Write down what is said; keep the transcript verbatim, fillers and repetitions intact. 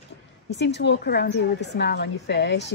You seem to walk around here with a smile on your face.